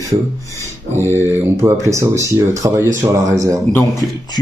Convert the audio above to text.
Feux. Et on peut appeler ça aussi travailler sur la réserve. Donc,